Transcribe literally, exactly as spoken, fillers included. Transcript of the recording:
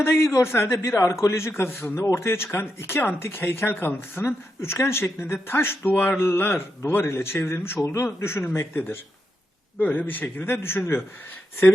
Aşağıdaki görselde bir arkeoloji kazısında ortaya çıkan iki antik heykel kalıntısının üçgen şeklinde taş duvarlar duvar ile çevrilmiş olduğu düşünülmektedir. Böyle bir şekilde düşünülüyor.